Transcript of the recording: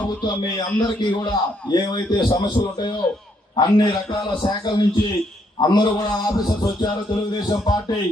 ప్రభుత్వం మీ అందరికీ కూడా ఏవైతే సమస్యలు ఉంటాయో అన్ని రకాల శాఖల నుంచి అందరూ కూడా ఆఫీసర్స్ వచ్చారు. తెలుగుదేశం పార్టీ.